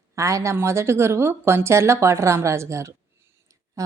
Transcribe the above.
ఆయన మొదటి గురువు కొంచెర్ల కోటరామరాజు గారు.